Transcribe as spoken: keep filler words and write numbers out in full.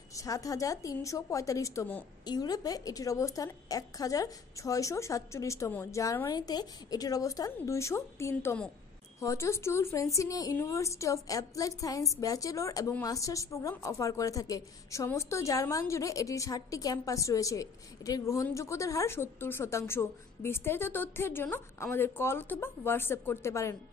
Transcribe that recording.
সাত হাজার তিনশো পঁয়তাল্লিশতম। ইউরোপে এটির অবস্থান এক হাজার ছয়শো সাতচল্লিশতম। জার্মানিতে এটির অবস্থান দুইশো তিনতম। Hochschule Fresenius University of Applied Science bachelor এবং masters programme offer করে থাকে। সমস্ত জার্মান জুড়ে এটির ষাটটি ক্যাম্পাস রয়েছে। এটির গ্রহণযোগ্যতার হার সত্তর শতাংশ। বিস্তারিত তথ্যের জন্য আমাদের কল অথবা হোয়াটসঅ্যাপ করতে পারেন।